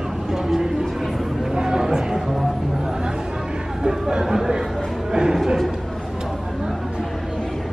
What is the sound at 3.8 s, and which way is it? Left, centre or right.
Speech, centre.